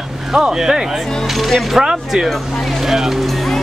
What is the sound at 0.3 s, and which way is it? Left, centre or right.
Speech, centre.